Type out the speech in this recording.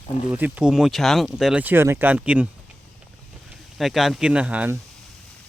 มันอยู่ที่ภูมิของช้างแต่ละเชือกในการกินอาหาร